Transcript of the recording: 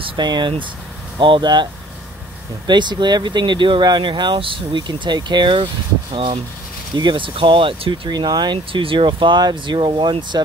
Fans, all that. Basically everything to do around your house, we can take care of. You give us a call at 239-205-0174.